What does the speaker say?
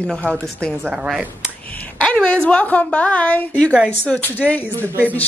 You know how these things are, right? Anyways, welcome, bye. You guys, so today is the baby.